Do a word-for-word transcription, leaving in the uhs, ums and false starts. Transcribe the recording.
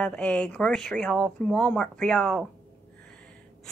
Have a grocery haul from Walmart for y'all.